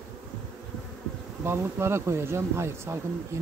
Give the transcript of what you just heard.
Ballıklara koyacağım. Hayır, salkım yeni.